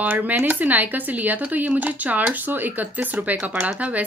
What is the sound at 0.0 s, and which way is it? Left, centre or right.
Speech, right.